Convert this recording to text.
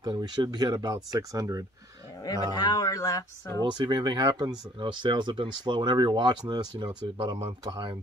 Then we should be at about 600. Yeah, we have an hour left, so we'll see if anything happens. I know sales have been slow. Whenever you're watching this, you know, it's about a month behind.